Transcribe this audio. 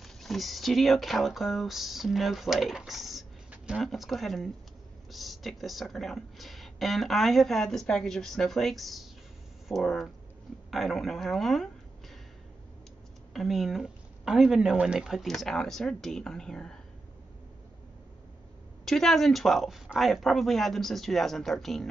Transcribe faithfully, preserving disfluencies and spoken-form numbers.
These Studio Calico Snowflakes. You know what? Let's go ahead and stick this sucker down. And I have had this package of snowflakes for I don't know how long. I mean, I don't even know when they put these out. Is there a date on here? two thousand twelve. I have probably had them since two thousand thirteen.